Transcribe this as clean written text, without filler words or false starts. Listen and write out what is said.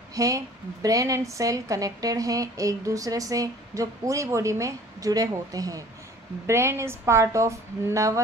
हैं। Brain and cell connected हैं एक दूसरे से, जो पूरी बॉडी में जुड़े होते हैं। Brain is part of nervous।